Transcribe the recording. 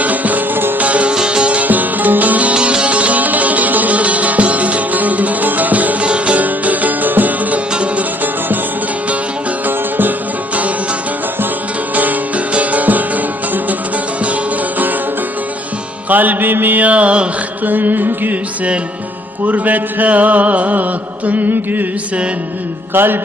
Kalbimi yaktın güzel, gurbete attın güzel. Kalbimi